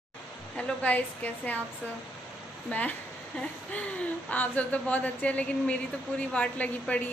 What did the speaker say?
Hello guys, कैसे हैं आप सब? मैं आप सब तो बहुत अच्छे हैं, लेकिन मेरी तो पूरी वाट लगी पड़ी।